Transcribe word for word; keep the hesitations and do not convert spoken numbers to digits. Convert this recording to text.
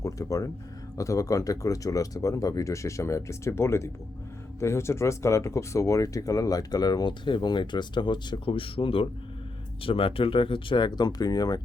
করতে পারেন অথবা কন্ট্যাক্ট করে চলে আসতে পারেন, বা ভিডিও শেষে আমি অ্যাড্রেসটি বলে দিব। তো এই হচ্ছে ড্রেস। কালারটা খুব সোবার একটি কালার, লাইট কালারের মধ্যে, এবং এই ড্রেসটা হচ্ছে খুবই সুন্দর। যেটা ম্যাটেরিয়ালটা হচ্ছে একদম প্রিমিয়াম।